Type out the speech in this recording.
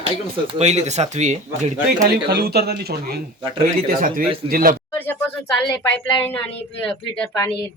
पहिली ते सातवी आहे. खाली खाली उतरताना शॉट घे. पहिली ते सातवी जिल्हा. वर्षापासून चाललंय पाईपलाईन आणि फिल्टर पाणी.